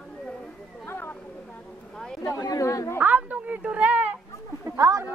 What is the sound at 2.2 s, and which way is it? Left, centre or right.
Speech, left.